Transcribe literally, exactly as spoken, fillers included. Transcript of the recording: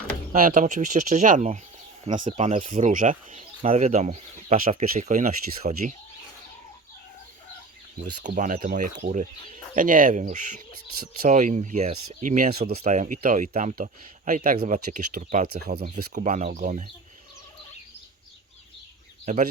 Mają tam oczywiście jeszcze ziarno nasypane w rurze, no ale wiadomo, pasza w pierwszej kolejności schodzi. Wyskubane te moje kury. Ja nie wiem już, co, co im jest. I mięso dostają, i to, i tamto. A i tak zobaczcie, jakie szturpalce chodzą, wyskubane ogony. Najbardziej